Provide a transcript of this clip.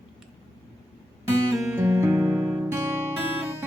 (no speech)